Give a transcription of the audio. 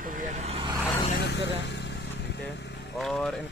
तो भैया का काफ़ी मेहनत कर रहे हैं, ठीक है। और।